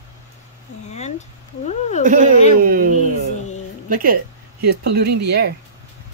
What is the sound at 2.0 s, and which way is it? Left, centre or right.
Speech, right.